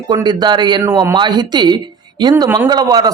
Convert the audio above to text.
ಕೊಂಡಿದ್ದಾರೆ ಎನ್ನುವ ಮಾಹಿತಿ ಇಂದು ಮಂಗಳವಾರ.